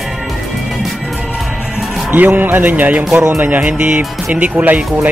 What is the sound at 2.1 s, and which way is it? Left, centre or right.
Speech, right.